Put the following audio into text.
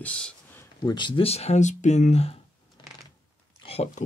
Which this has been hot glued.